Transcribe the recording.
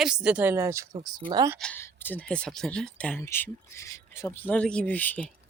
Hepsi detaylı açıklama kısmında. Bütün hesapları dermişim. Hesapları gibi bir şey.